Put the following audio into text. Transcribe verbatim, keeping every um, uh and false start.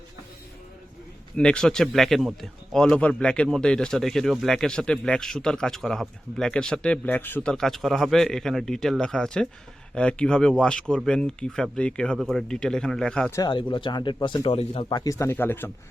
Next হচ্ছে ব্ল্যাকের মধ্যে, অল ওভার ব্ল্যাকের মধ্যে এই ড্রেসটা দেখিয়ে দেবো। ব্ল্যাকের সাথে ব্ল্যাক সুতার কাজ করা হবে, ব্ল্যাকের সাথে ব্ল্যাক সুতার কাজ করা হবে। এখানে ডিটেল লেখা আছে, কিভাবে ওয়াশ করবেন, কি ফ্যাব্রিক, এভাবে করে ডিটেল এখানে লেখা আছে। আর এগুলো হচ্ছে hundred percent original Pakistani collection.